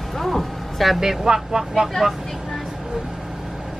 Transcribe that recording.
Oh. Sabi, wak, wak, wak, wak. Plastic na spoon.